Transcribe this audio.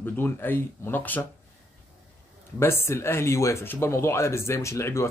بدون اي مناقشة، بس الأهلي يوافق. شوف بقى الموضوع قلب إزاي، مش اللاعب يوافق.